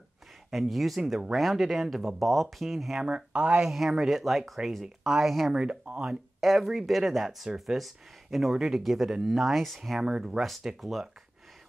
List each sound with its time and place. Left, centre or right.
0.5 s speech: centre
3.1 s speech: centre
3.7 s speech: centre
5.5 s speech: right
6.0 s speech: centre
9.9 s speech: centre
10.8 s speech: centre